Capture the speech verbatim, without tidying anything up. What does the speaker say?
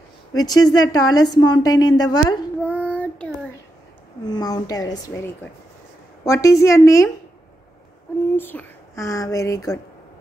Which is the tallest mountain in the world? Water. Mount Everest. Very good. What is your name? Unsha. Ah, very good.